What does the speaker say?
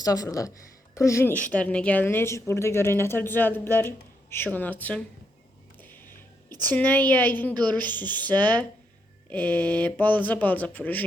Estağfurullah. Prujin işlərinə gəlinir. Burada görək nətər düzəldiblər. İşığını açım. İçindən yəqin görürsünüzsə, balaca-balaca prujin.